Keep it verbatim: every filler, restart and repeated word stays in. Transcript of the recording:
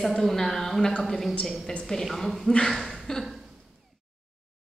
Stata una, una coppia vincente, speriamo.